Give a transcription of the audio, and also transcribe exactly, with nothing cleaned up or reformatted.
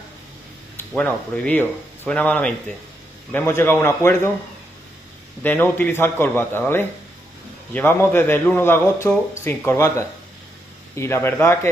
Bueno, prohibido, suena malamente. Hemos llegado a un acuerdo de no utilizar corbata, ¿vale? Llevamos desde el uno de agosto sin corbata. Y la verdad que